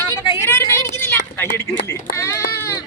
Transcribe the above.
കൈയടിക്കുന്നില്ലേ?